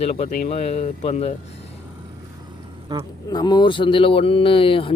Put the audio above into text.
இதில் பார்த்தீங்கன்னா இப்போ அந்த நம்ம ஊர் சந்தையில் 1.